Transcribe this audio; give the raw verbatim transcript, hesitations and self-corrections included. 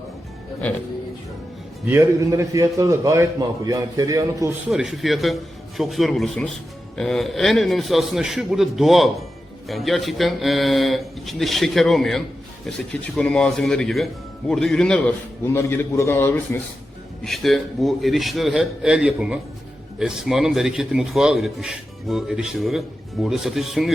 Evet. Diğer ürünlerin fiyatları da gayet makul. Yani tereyağının tostu var ya, şu fiyatı çok zor bulursunuz. Ee, en önemlisi aslında şu, burada doğal. Yani gerçekten e, içinde şeker olmayan, mesela keçi konu malzemeleri gibi burada ürünler var. Bunları gelip buradan alabilirsiniz. İşte bu erişteler hep el yapımı. Esma'nın Bereketli Mutfağı üretmiş bu erişteleri. Burada satış sunuluyor.